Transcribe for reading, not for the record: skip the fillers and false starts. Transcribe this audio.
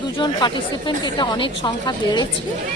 দুজন পার্টিসিপেন্ট, এটা অনেক সংখ্যা বেড়েছে।